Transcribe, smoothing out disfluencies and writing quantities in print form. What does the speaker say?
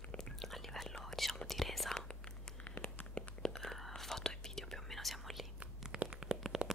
A livello diciamo di resa, foto e video più o meno siamo lì.